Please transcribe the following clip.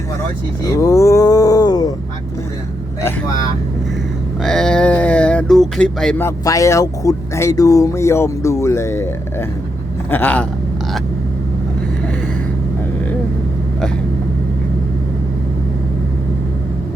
กว่า140 โอ้ มาร์คทูเนี่ยแรงกว่า แหมดูคลิปไอ้มักไฟเขาขุดให้ดูไม่ยอมดูเลย